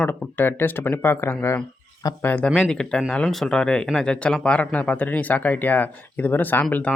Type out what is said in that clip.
புட்டை taste பண்ணி பார்க்குறாங்க. அப்போ தமயந்தி கிட்ட நலன் சொல்கிறாரு, ஏன்னா ஜட்ஜெல்லாம் பாராட்டினதை பார்த்துட்டு நீ ஷாக் ஆகிட்டியா, இது வெறும் சாம்பிள் தான்.